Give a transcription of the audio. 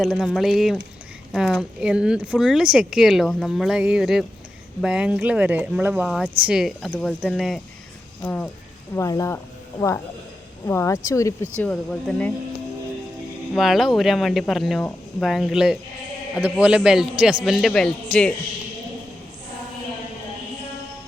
നമ്മളീ full check ചെയ്യുമല്ലോ. നമ്മളെ ഈ ഒരു ബാങ്കിൾ വരെ, നമ്മളെ വാച്ച്, അതുപോലെ തന്നെ വള, വാച്ച് ഊരിപ്പിച്ചു. അതുപോലെ തന്നെ വള ഊരാൻ വേണ്ടി പറഞ്ഞു, ബാങ്കിള്, അതുപോലെ ബെൽറ്റ്, ഹസ്ബൻഡിന്റെ ബെൽറ്റ്.